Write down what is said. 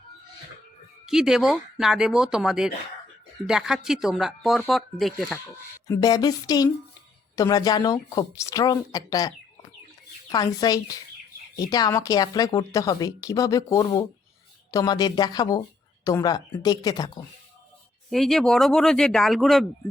কি দেব না দেব তোমাদের দেখাচ্ছি, তোমরা পরপর দেখতে থাকো। ব্যাভিস্টিন তোমরা জানো খুব স্ট্রং একটা ফাঙ্গিসাইড, এটা আমাকে অ্যাপ্লাই করতে হবে। কিভাবে করব তোমাদের দেখাবো, তোমরা দেখতে থাকো। এই যে বড় বড় যে ডালগুলো।